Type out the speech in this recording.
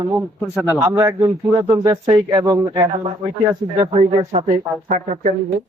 খুরশেদ আলম। আমরা একজন পুরাতন ব্যবসায়িক এবং একজন ঐতিহাসিক ব্যবসায়িকের সাথে সাক্ষাৎকার নিব।